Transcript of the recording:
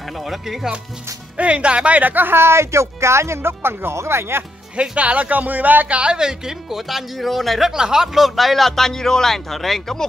Hà Nội nó kiến không? Hiện tại bay đã có 20 cái nhân đúc bằng gỗ các bạn nha. Hiện tại là còn 13 cái vì kiếm của Tanjiro này rất là hot luôn. Đây là Tanjiro làng thợ rèn, có một.